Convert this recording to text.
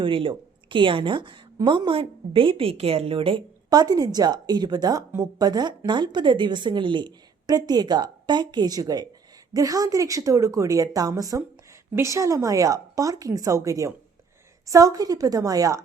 ൂരിലും Kiana മമാൻ baby കെയറിലൂടെ 15, 20, 30, 40 ദിവസങ്ങളിലെ പ്രത്യേക പാക്കേജുകൾ, ഗൃഹാന്തരീക്ഷത്തോടു കൂടിയ താമസം, വിശാലമായ പാർക്കിംഗ് സൗകര്യം, സൗകര്യപ്രദമായ.